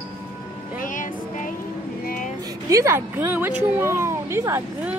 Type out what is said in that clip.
Nasty. Nasty. These are good. What you want? These are good.